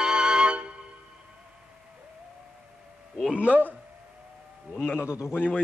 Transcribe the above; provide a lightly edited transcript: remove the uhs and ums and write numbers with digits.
女？女などどこにもい